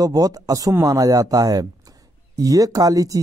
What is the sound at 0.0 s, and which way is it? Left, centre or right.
A man's voice, right.